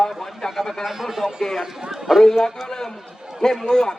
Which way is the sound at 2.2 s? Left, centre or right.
Centre.